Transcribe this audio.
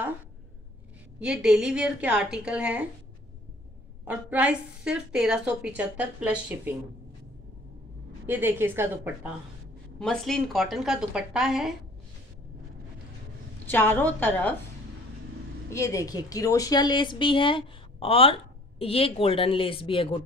ये daily wear के article हैं और प्राइस सिर्फ 1375 प्लस शिपिंग। ये देखिए इसका दुपट्टा, मसलिन कॉटन का दुपट्टा है। चारों तरफ ये देखिए क्रोशिया लेस भी है और ये गोल्डन लेस भी है।